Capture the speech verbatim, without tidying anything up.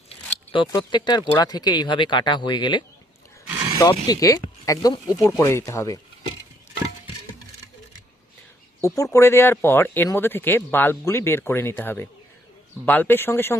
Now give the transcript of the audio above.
তো প্রত্যেকটার গোড়া থেকে এইভাবে কাটা হয়ে গেলে টবটিকে একদম উপর করে দিতে হবে। উপর করে দেওয়ার পর এর মধ্যে থেকে বাল্বগুলি বের করে নিতে হবে। বাল্বের সঙ্গে সঙ্গে।